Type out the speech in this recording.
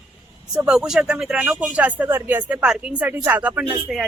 So बघू शकता मित्रांनो, खूप जास्त गर्दी असते, पार्किंगसाठी जागा पण नसते या.